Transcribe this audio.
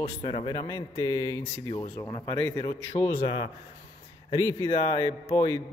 Posto era veramente insidioso, una parete rocciosa, ripida e poi